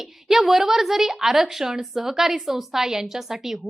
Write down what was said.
या वरवर जरी आरक्षण, सहकारी संस्था यांच्यासाठी.